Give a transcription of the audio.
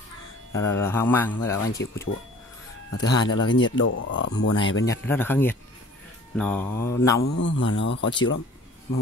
là hoang mang với cả anh chị cô chú. Và thứ hai nữa là cái nhiệt độ ở mùa này bên Nhật rất là khắc nghiệt, nó nóng mà nó khó chịu lắm.